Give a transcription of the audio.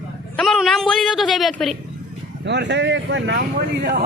તમારું નામ બોલી દો તો સાહેબ એક ફેરી. તમારે સાહેબ, એકવાર નામ બોલી જાઓ.